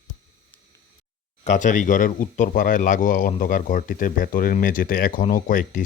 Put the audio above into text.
কাচারিঘরের উত্তরপাড়ায় লাগোয়া অন্ধকার ঘরটিতে ভেতরের মেঝেতে এখনও কয়েকটি